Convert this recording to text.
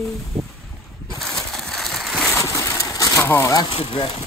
Oh, that's the dress.